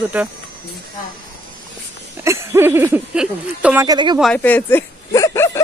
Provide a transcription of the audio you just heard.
দুটো তোমাকে দেখে ভয় পেয়েছে।